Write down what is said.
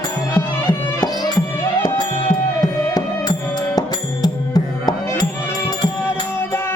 (no speech)